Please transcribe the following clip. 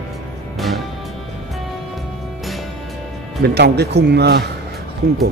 Đấy. Bên trong cái khung của.